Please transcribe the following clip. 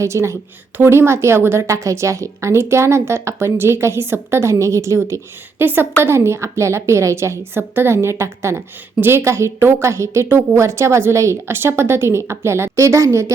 नाही, थोडी माती अगोदर टाकायची आहे आणि त्यानंतर आपण जे काही सप्तधान्य घेतले होते ते सप्तधान्य आपल्याला पेरायचे आहे. सप्तधान्य टाकताना जे काही टोक आहे ते टोक वरच्या बाजूला येईल अशा पद्धतीने आपल्याला ते धान्य.